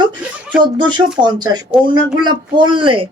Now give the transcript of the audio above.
1450। ওড়নাগুলা পরলে।